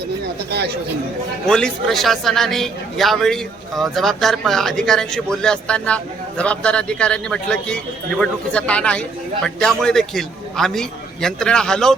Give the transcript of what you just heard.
आता काय आश्वासन दिलं? पोलीस प्रशासनाने यावेळी जबाबदार अधिकाऱ्यांशी बोलले असताना जबाबदार अधिकाऱ्यांनी म्हटलं की निवडणुकीचा ताण आहे, पण त्यामुळे देखील आम्ही यंत्रणा हलवतो.